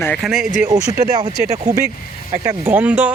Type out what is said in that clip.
এখানে যে ওষুধটা দেওয়া হচ্ছে এটা খুবই একটা গন্ধ।